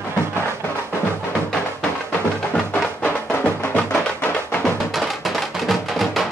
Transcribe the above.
(no speech)